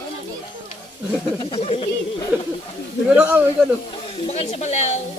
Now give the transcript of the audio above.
Siguro ka, ikaw no. Bakal sa balaw.